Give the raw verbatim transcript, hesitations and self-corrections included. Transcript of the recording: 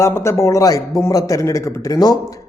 നാലാമത്തെ ബൗളറായി ബുംറ തെരഞ്ഞെടുക്കപ്പെട്ടിരുന്നു.